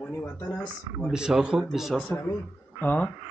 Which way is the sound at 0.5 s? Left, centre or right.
Centre.